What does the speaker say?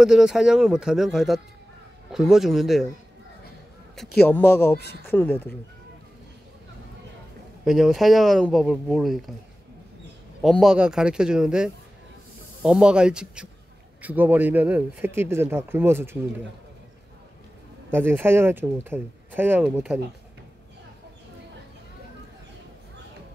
들은 사냥을 못하면 거의 다 굶어 죽는데요. 특히 엄마가 없이 크는 애들은. 왜냐면 사냥하는 법을 모르니까. 엄마가 가르쳐 주는데 엄마가 일찍 죽어버리면은 새끼들은 다 굶어서 죽는데요. 나중에 사냥할 줄 못하니, 사냥을 못하니까.